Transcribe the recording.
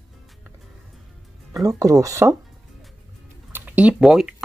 Lo cruzo y voy